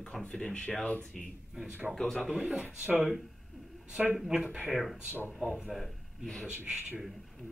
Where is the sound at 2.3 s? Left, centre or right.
Centre.